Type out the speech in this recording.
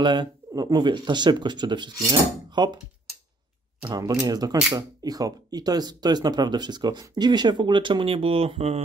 Ale no mówię, ta szybkość przede wszystkim, nie? Hop. Aha, bo nie jest do końca i hop. I to jest naprawdę wszystko. Dziwię się w ogóle, czemu nie było.